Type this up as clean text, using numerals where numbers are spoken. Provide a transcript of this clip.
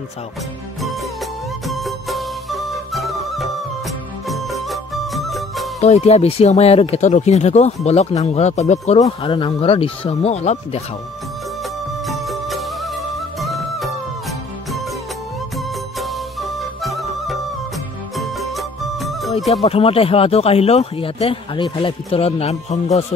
চাওক। তো এতিয়া বেছি সময় আৰু গেটত ৰখি নাথাকোঁ, বলক নামঘৰত প্ৰৱেশ কৰোঁ আৰু নামঘৰৰ দৃশ্যসমূহ অলপ দেখাওঁ। তো এতিয়া প্ৰথমতে সেৱাটো কাঢ়িলোঁ ইয়াতে, আৰু ইফালে ভিতৰত নাম সংগ।